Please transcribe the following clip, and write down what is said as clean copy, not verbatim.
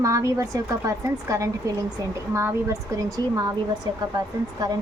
మా వ్యూవర్స్ యొక్క persons current feelings ఏంటి? మా వ్యూవర్స్ గురించి మా వ్యూవర్స్ యొక్క పర్సన్స్ కరెంట్.